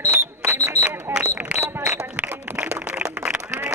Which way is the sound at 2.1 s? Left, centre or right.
Right.